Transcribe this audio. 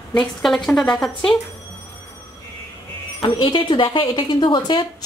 Next কালেকশনটা দেখাচ্ছি আমি, এটা একটু দেখাই। এটা কিন্তু হচ্ছে